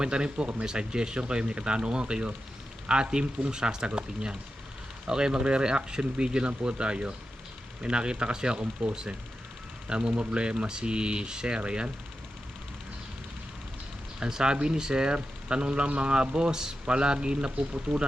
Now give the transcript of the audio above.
Na rin po kung may suggestion kayo, may katanungan kayo, atin pong sasagutin yan. Okay, magre-reaction video lang po tayo. May nakita kasi akong post eh. Namumroblema si Sir, yan. Ang sabi ni Sir, tanong lang mga boss, palagi napuputulan.